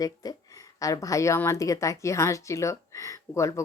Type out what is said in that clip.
দেখতে। আর ভাইও আমার দিকে তাকিয়ে হাসছিল, গল্প।